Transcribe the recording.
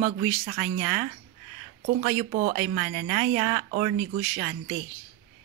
Mag-wish sa kanya kung kayo po ay mananaya or negosyante.